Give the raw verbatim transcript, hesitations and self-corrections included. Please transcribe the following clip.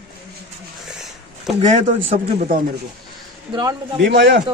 तुम गए तो सब कुछ बताओ मेरे को। ग्राउंड में भीम आया।